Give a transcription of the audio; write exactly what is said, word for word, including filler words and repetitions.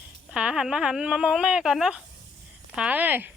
ผาหันมาหันมามองแม่ก่อนเนาะ ผาเอ้ย